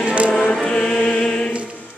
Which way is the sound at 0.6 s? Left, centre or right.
Left.